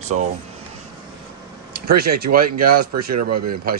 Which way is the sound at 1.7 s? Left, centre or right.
Right.